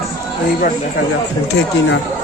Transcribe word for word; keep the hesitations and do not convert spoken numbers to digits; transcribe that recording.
এইবার দেখা যাক উঠে কিনা।